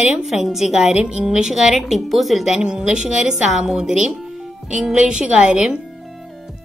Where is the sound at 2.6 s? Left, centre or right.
Right.